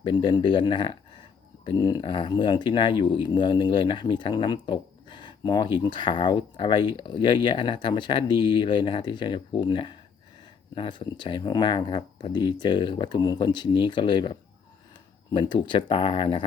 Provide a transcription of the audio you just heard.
เป็นเดือนๆนะฮะ เป็นเมืองที่น่าอยู่อีกเมืองหนึ่งเลยนะ มีทั้งน้ำตก มอหินขาวอะไรเยอะแยะนะธรรมชาติดีเลยนะฮะที่ชัยภูมิเนี่ย น่าสนใจมากๆนะครับพอดีเจอวัตถุมงคลชิ้นนี้ก็เลยแบบ เหมือนถูกชะตานะครับ